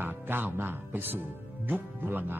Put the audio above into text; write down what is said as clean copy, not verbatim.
ก้าวหน้าไปสู่ยุคพลังงาน